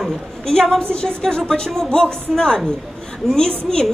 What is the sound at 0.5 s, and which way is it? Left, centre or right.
A woman's voice, centre.